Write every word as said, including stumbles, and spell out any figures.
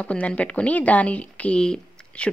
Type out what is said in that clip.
కుందన్ పెట్టుకుని దానికి.